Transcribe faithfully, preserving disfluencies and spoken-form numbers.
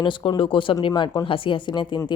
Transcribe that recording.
ನೆನೆಸ್ಕೊಂಡು ಕೋಸಂಬರಿ ಮಾಡ್ಕೊಂಡು ಹಸಿ ಹಸಿನೇ ತಿಂತೀವಿ.